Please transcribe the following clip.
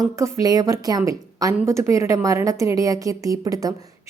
Mangaf labour ക്യാമ്പിൽ 50 പേരുടെ മരണത്തിനിടയാക്കിയ തീപിടുത്തം.